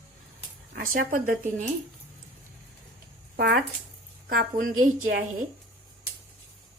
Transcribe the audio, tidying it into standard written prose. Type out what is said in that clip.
अशा पद्धतीने पात कापून घ्यायची आहे.